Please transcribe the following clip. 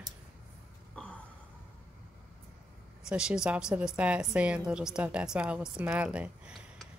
So she's off to the side saying little stuff. That's why I was smiling.